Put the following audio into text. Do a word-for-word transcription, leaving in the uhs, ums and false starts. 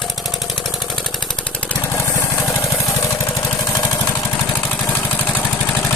(no speech)